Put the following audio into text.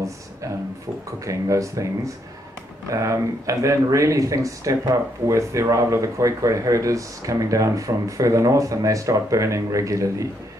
For cooking, those things. And then really things step up with the arrival of the Khoekhoe herders coming down from further north, and they start burning regularly.